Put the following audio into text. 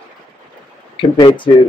Compared to